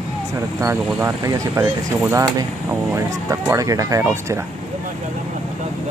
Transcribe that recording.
سرتاج غدار کوي، هسې پرټسي غدار دی او تک وړکې ډکه یې راوستې ده.